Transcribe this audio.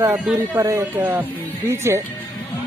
दूरी पर एक बीच है।